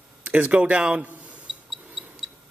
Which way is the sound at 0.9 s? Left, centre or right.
Right.